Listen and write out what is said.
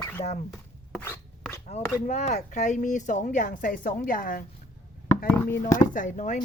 ดำ เอาเป็นว่าใครมีสองอย่างใส่สองอย่าง ใครมีน้อยใส่น้อย